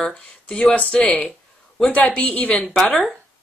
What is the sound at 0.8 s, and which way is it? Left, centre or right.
A woman's voice, left.